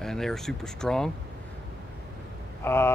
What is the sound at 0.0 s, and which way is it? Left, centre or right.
Speech, centre.